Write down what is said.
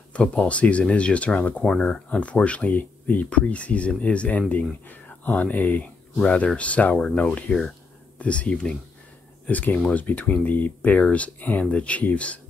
Football season is just around the corner. Unfortunately, the preseason is ending on a rather sour note here this evening. This game was between the Bears and the Chiefs.